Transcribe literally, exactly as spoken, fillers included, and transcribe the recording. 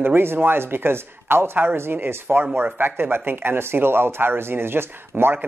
The reason why is because L-tyrosine is far more effective. I think N-acetyl L-tyrosine is just marketed.